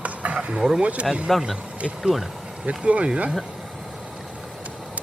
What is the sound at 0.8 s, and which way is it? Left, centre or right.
Speech, right.